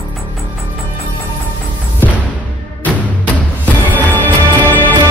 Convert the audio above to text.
(no speech)